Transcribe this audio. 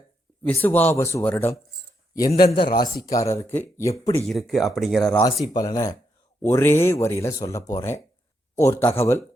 விசுவாவசு வருடம் எந்தெந்த ராசிக்காரருக்கு எப்படி இருக்குது அப்படிங்கிற ராசி பலனை ஒரே வரியில் சொல்ல போகிறேன். ஒரு தகவல்.